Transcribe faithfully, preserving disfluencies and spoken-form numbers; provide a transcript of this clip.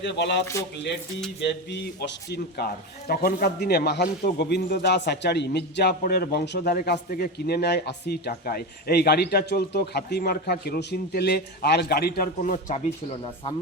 বলা হতো lady baby Austin কার। তখনকার দিনে মাহান্ত গোবিন্দ দাস আচারী মির্জাপুরের বংশধরের কাছ থেকে কিনে নেয় আশি টাকায়। এই গাড়িটা চলতো খাতি মার্খা কেরোসিন তেলে, আর গাড়িটার কোনো চাবি ছিল না। সামনে।